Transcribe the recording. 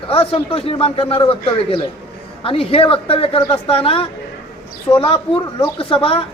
असंतोष निर्माण करणारं वक्तव्य केलं आहे. आणि हे वक्तव्य करत असताना सोलापूर लोकसभा.